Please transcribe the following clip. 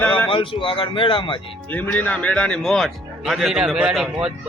મળશું આગળ મેળામાં જઈને. લીમડીના મેળાની મોજ આજે તમને લીમડીના મેળાની બતાવું. મોજ.